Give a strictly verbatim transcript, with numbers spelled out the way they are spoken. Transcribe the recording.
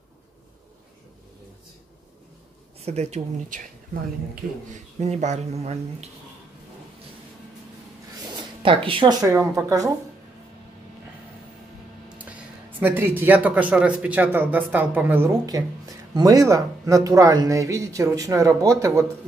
Сидить умничай, маленький. Мини-барину маленький. Так, еще что я вам покажу. Смотрите, я только что распечатал, достал, помыл руки. Мыло натуральное, видите, ручной работы. Вот.